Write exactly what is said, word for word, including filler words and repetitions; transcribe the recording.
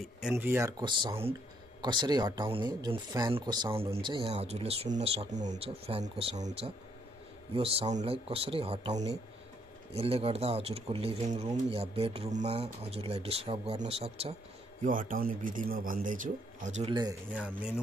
एनभीआर को साउन्ड कसरी हटाउने, जुन फ्यानको साउन्ड हुन्छ यहाँ हजुरले सुन्न सक्नुहुन्छ, फ्यानको साउन्ड छ, यो साउन्डलाई कसरी हटाउने, यसले गर्दा हजुरको लिभिङ रुम या बेडरुममा हजुरलाई डिस्टर्ब गर्न सक्छ। यो हटाउने विधिमा भन्दैछु। हजुरले यहाँ मेनु।